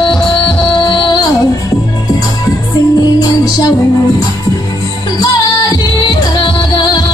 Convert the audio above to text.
Singing in the shower. La-da-dee, la-da-da.